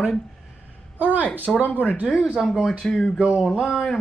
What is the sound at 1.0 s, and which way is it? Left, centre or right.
Speech, right.